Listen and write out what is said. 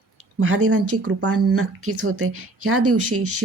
महादेवांची कृपा नक्कीच होते. ह्या दिवशी.